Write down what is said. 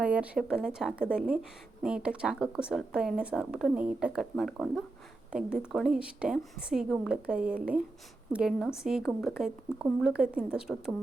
Square ಶೇಪಲ್ಲೇ ಚಾಕದಲ್ಲಿ ನೀಟಾಗಿ, ಚಾಕಕ್ಕೂ ಸ್ವಲ್ಪ ಎಣ್ಣೆ ಸವರ್ಬಿಟ್ಟು ನೀಟಾಗಿ ಕಟ್ ಮಾಡಿಕೊಂಡು ತೆಗೆದಿಟ್ಕೊಳ್ಳಿ. ಇಷ್ಟೇ ಸಿಹಿ ಕುಂಬಳಕಾಯಿಯಲ್ಲಿ ಗೆಣ್ಣು. ಸಿಹಿ ಕುಂಬಳಕಾಯಿ ತಿಂದಷ್ಟು ತುಂಬ.